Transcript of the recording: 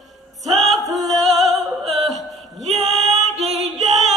Tough love, yeah, yeah, yeah.